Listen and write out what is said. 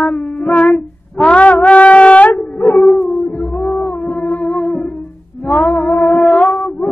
من از بود و.